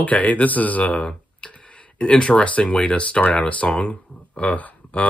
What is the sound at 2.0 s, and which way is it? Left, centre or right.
Speech, left.